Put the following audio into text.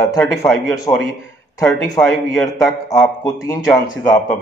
35 year, sorry, 35 year तक आपको तीन चांसेस आप।